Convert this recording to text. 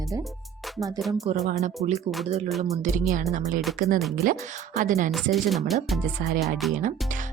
മധുരം കുറവാണ്, പുളി കൂടുതലുള്ള മുന്തിരിങ്ങയാണ് നമ്മൾ എടുക്കുന്നതെങ്കിൽ അതിനനുസരിച്ച് നമ്മൾ പഞ്ചസാര ആഡ് ചെയ്യണം.